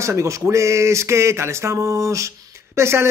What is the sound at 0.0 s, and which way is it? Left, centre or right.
Speech, right.